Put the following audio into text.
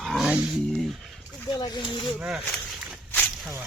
না।